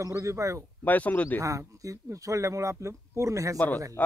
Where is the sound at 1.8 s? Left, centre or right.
Right.